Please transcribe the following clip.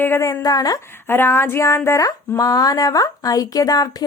എന്താണ്? രാജ്യാന്തര മാനവ ഐക്യദാർഢ്യ.